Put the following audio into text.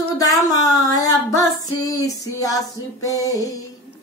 सुदामा अब्बसी सियासी पे।